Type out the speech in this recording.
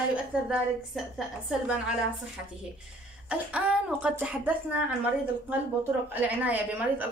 يؤثر ذلك سلبا على صحته. الآن وقد تحدثنا عن مريض القلب وطرق العناية بمريض.